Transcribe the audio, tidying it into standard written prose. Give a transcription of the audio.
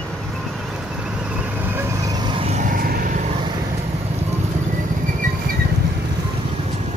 (no speech)